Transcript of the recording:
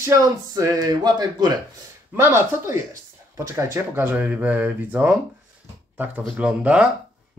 1000 łapek w górę. Mama, co to jest? Poczekajcie, pokażę widzom. Tak to wygląda.